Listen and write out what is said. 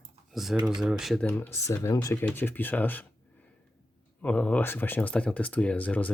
0077, czekajcie, wpiszę aż. O, właśnie ostatnio testuję.